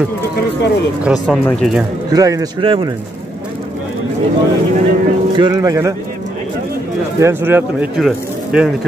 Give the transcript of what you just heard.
Qirg'iziston Qirg'izistondan kelgan. Kuragi necha kurak buni endi? Ko'rilmagan a? Endi suryaptimi? Ikki kurak. Endi.